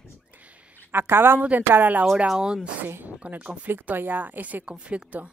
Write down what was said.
Acabamos de entrar a la hora 11 con el conflicto allá, ese conflicto.